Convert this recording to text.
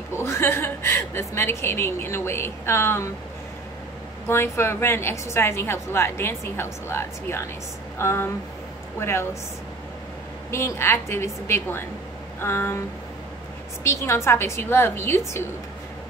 That's medicating in a way. Going for a run, exercising helps a lot. Dancing helps a lot, to be honest. What else? Being active is a big one. Speaking on topics you love, YouTube.